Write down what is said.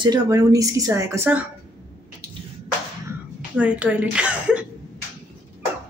अब ऊ निस्किसकेको छ। गयो टोइलेट।